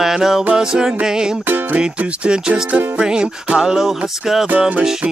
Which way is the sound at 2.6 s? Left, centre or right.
Right.